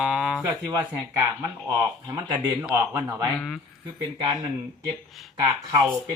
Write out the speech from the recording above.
เพื่อที่ว่าสิให้กากมันออก ให้มันกระเด็นออกวันเอาไว้ คือเป็นการนั่นเก็บกากข้าวเป็น